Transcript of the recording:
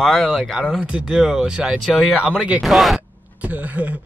Like, I don't know what to do. Should I chill here? I'm gonna get caught.